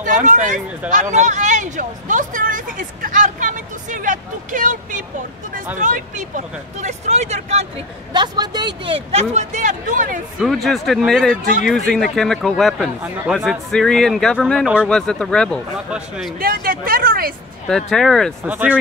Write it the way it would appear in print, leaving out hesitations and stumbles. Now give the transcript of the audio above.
What I'm saying is that I don't have angels. Those terrorists are coming to Syria to kill people, to destroy people, to destroy their country. That's what they did. That's what they are doing in Syria. Who just admitted to using the chemical weapons? Was it Syrian government or was it the rebels? I'm not questioning. The terrorists. The terrorists, the Syrian.